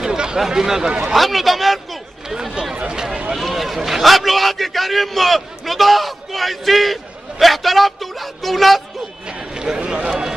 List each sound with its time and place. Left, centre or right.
0.0 s a sound: centre
0.5 s speech: centre
1.1 s a man's voice: centre
2.2 s speech: centre
3.3 s a man's voice: centre
9.3 s run: centre
10.0 s a man's voice: centre